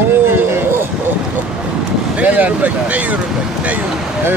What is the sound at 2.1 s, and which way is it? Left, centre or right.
Speech, right.